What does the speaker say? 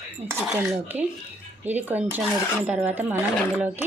చికెన్లోకి ఇది కొంచెం ఉడికిన తర్వాత మనం ఇందులోకి.